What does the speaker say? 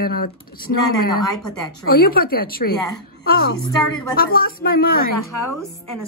And a snowman. No, I put that tree. Oh, you put that tree. Yeah. Oh, she started with I've lost my mind. With a house and a